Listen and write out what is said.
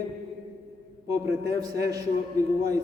Попри те все, що відбувається.